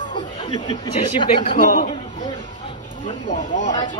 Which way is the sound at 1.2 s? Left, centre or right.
Centre.